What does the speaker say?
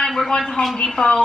We're going to Home Depot.